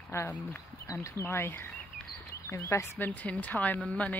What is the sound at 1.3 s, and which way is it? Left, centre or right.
Speech, left.